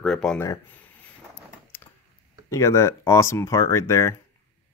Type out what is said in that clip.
Grip on there. You got that awesome part right there.